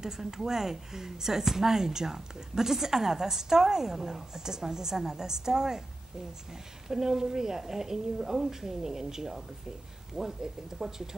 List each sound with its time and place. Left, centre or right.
0.0 s speech: centre
6.9 s speech: centre